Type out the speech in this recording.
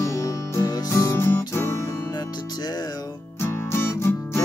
Bus and told me not to tell.